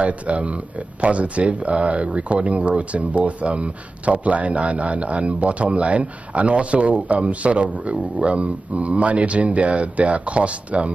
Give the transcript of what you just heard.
Positive, recording growth in both top line and bottom line, and also sort of managing their cost.